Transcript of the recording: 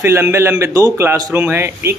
फिर लंबे लंबे दो क्लासरूम है, एक।